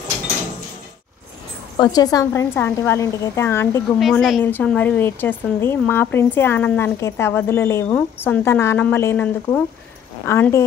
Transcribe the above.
వచ్చేసాం friends aunty వాళ్ళ ఇంటికి అయితే. ఆంటీ గుమ్మంలో నిల్చొని మరీ వెయిట్ చేస్తుంది. మా ప్రిన్సీ ఆనందానికి అయితే అవధులు లేవు. సొంత నానమ్మ లేనందుకు ఆంటీ.